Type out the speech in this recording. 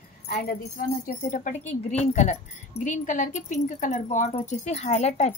And this one వచ్చేసేటప్పటికి green colour, green colour కి pink colour border వచ్చేసి highlight.